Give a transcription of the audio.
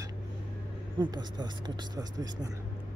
Nu, pastāst, ko tu stāstīsi man?